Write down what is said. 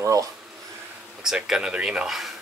Roll. Looks like I got another email.